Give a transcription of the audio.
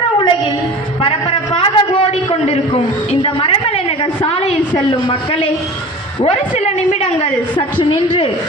உலகில் பரபரப்பாக ஓடிக்கொண்டிருக்கும் இந்த மறைமலை நகர் சாலையில் செல்லும் மக்களே, ஒரு சில நிமிடங்கள் சற்று நின்று.